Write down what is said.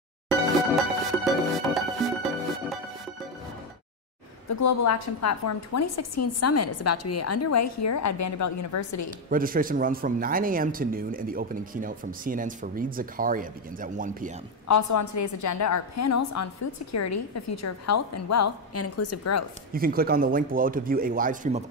The Global Action Platform 2016 Summit is about to be underway here at Vanderbilt University. Registration runs from 9 a.m. to noon, and the opening keynote from CNN's Fareed Zakaria begins at 1 p.m. Also on today's agenda are panels on food security, the future of health and wealth, and inclusive growth. You can click on the link below to view a live stream of